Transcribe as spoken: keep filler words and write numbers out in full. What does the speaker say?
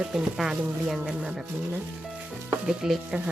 จะเป็นตาเรียงๆกันมาแบบนี้นะ เล็กๆนะคะ